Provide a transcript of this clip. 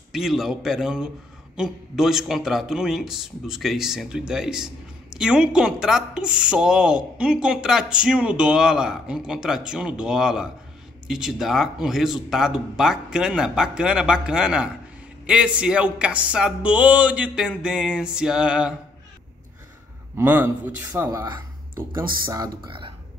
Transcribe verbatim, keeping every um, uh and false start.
Pila operando um, dois contratos no índice, busquei cento e dez, e um contrato só, um contratinho no dólar, um contratinho no dólar, e te dá um resultado bacana, bacana, bacana. Esse é o caçador de tendência. Mano, vou te falar, tô cansado, cara.